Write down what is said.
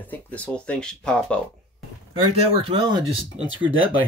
I think this whole thing should pop out. All right, that worked well. I just unscrewed that by